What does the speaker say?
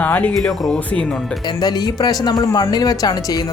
4 kilo cross ചെയ്യുന്നുണ്ട്. എന്തായാലും ഈ പ്രാവശ്യം നമ്മൾ മണ്ണിൽ വെച്ചാണ് ചെയ്യുന്നത്.